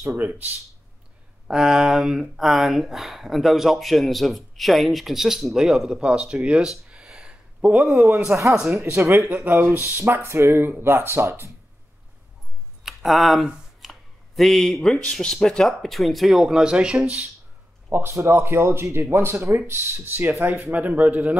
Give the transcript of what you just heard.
For routes. And those options have changed consistently over the past 2 years. But one of the ones that hasn't is a route that goes smack through that site. The routes were split up between three organisations. Oxford Archaeology did one set of routes, CFA from Edinburgh did another.